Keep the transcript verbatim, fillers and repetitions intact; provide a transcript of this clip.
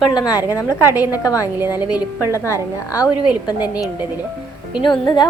വലിപ്പമുള്ള നാരങ്ങ, നമ്മൾ കടയിൽ നിന്നൊക്കെ വാങ്ങില്ലേ നല്ല വലിപ്പമുള്ള നാരങ്ങ, ആ ഒരു വലിപ്പം തന്നെ ഉണ്ട് ഇതിൽ. പിന്നെ ഒന്ന് ഇതാ.